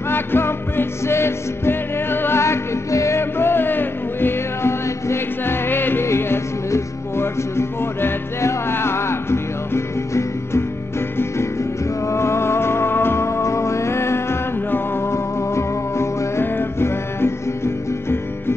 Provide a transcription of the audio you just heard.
My compass is spinning like a gambling wheel. It takes a hideous misfortune for to tell how I feel. Going nowhere fast.